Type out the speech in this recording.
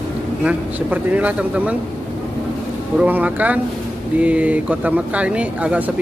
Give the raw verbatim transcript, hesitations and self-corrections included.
Nah, seperti inilah teman-teman rumah makan di kota Mekah ini agak sepi.